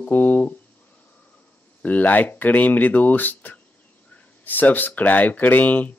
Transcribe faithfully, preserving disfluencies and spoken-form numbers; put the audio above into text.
को लाइक करें मेरे दोस्त, सब्सक्राइब करें।